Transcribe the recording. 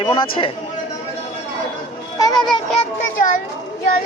বোন আছে? এটা দেখে একটা জল জল।